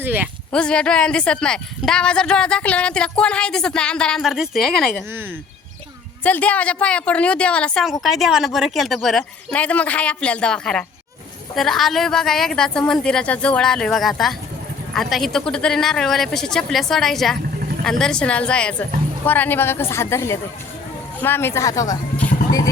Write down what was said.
उजव्या डोळ्याने दिसत नाही. डावा जर डोळा दाखला ना तिला कोण हाय दिसत नाही, अंधार अंधार दिसतोय, है का नाही ग? चल देवाच्या पाया पडून येऊ, देवाला सांगू काय देवानं बरं केलं तर बरं, नाही तर मग हाय आपल्याला दवाखाना. तर आलोय बघा एकदाच मंदिराच्या जवळ आलोय बघा आता. आता इथं कुठेतरी नारळवाल्यापाशी चपल्या सोडायच्या आणि दर्शनाला जायचं. पोरांनी बघा कसं हात धरले ते, मामीचा हात हो का. दीदी.